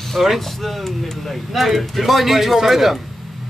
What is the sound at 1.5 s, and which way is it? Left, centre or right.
A man's voice, centre.